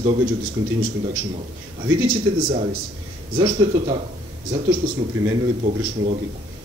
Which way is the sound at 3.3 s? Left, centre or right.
Centre.